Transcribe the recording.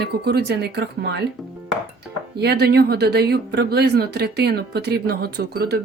Кукурудзяний крохмаль. Я до нього додаю приблизно третину потрібного цукру до